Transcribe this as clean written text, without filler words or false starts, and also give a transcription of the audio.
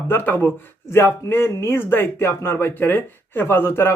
আবদার থাকবো যে আপনে নিজ দায়িত্বে আপনার বাচ্চারে হেফাজতে রাখবেন।